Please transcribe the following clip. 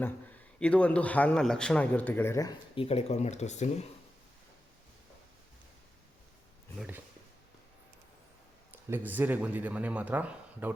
ಇದು ಒಂದು ಹಾಲ್ನ ಲಕ್ಷಣ ಆಗಿರುತ್ತೆ ಗೆಳೆಯರೆ. ಈ ಕಡೆ ಕವರ್ ಮಾಡಿ ತೋರಿಸ್ತೀನಿ ನೋಡಿ. ಲಕ್ಸುರಿಯಾಗಿ ಬಂದಿದೆ ಮನೆ ಮಾತ್ರ, ಡೌಟ್.